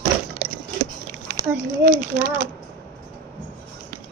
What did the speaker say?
अरे यार.